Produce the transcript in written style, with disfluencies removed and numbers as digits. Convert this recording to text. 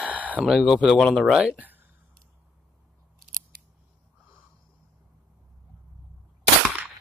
I'm going to go for the one on the right.